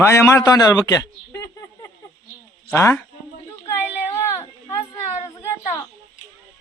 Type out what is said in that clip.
माझ्या मार तोंडावर बघ्या. हा. दुखायले व हसण्यावरच घेता.